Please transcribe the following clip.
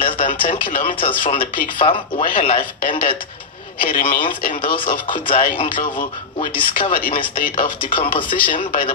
Less than 10 kilometers from the pig farm where her life ended. Her remains and those of Kudzai Ndlovu were discovered in a state of decomposition by the